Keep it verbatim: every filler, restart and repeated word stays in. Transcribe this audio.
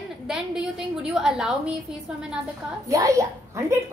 Then do you think, would you allow me if he's from another caste? Yeah, yeah, hundred.